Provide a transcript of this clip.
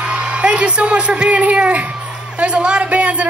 Thank you so much for being here. There's a lot of bands that